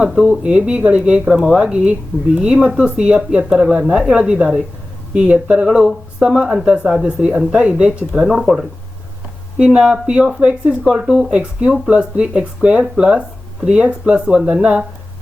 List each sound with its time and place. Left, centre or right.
0.3 s speech: centre
1.3 s speech: centre
1.5 s speech: centre
8.2 s speech: centre